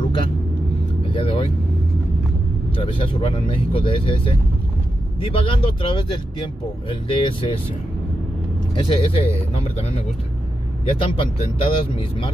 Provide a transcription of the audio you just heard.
Toluca el día de hoy. Travesías Urbanas México, DSS. Divagando a través del tiempo, el DSS. Ese nombre también me gusta. Ya están patentadas mis marcas.